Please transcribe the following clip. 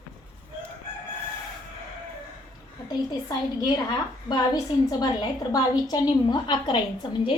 आता इथे साईड घेर हा 22 इंच भरलाय, तर 22च्या निम्म 11 इंच म्हणजे.